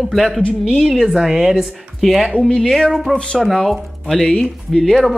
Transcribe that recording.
Completo de milhas aéreas, que é o Milheiro Profissional. Olha aí, Milheiro.